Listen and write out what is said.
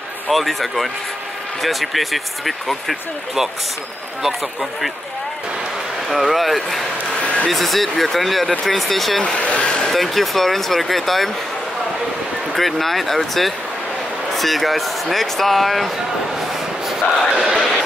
All these are gone. Just replaced with stupid concrete blocks. Blocks of concrete. Alright, this is it. We are currently at the train station. Thank you, Florence, for a great time. Great night, I would say. See you guys next time.